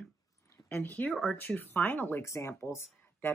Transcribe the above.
And here are two final examples that